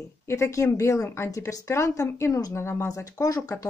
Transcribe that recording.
И таким белым антиперспирантом и нужно намазать кожу, которая